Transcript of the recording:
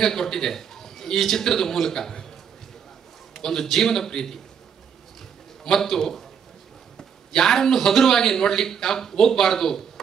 ಕೊಟ್ಟಿದೆ ಈ ಚಿತ್ರದ ಮೂಲಕ ಒಂದು ಜೀವನ ಪ್ರೀತಿ ಮತ್ತು ಯಾರನ್ನು ಹಗುರವಾಗಿ ನೋಡ್ಲಿಕ್ಕೆ ಹೋಗ್ಬಾರ್ದು.